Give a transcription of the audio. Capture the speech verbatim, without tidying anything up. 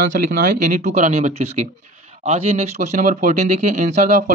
Answer लिखना है, any two करानी है बच्चों इसके। आज ये next question number fourteen देखिए, आंसर the.